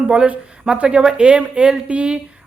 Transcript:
বলের মাত্রা কী হবে? MLT।